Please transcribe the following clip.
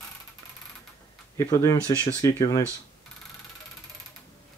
І подивимося ще, скільки вниз.